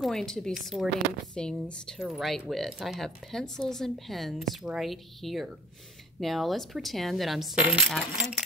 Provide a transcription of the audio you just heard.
Going to be sorting things to write with. I have pencils and pens right here. Now let's pretend that I'm sitting at my